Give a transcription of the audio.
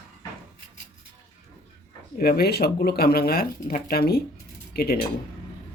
এভাবে সবগুলো কামরাঙার ধারটা আমি কেটে নেব।